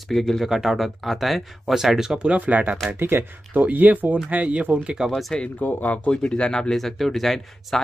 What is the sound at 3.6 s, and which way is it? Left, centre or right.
Speech, right.